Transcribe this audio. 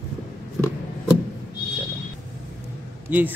चलो ये।